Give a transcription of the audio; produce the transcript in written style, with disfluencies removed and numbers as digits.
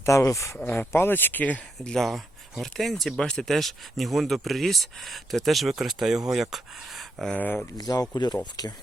Ставив палички для гортензії, бачите, теж нігундо приріс, то я теж використаю його як для окуліровки.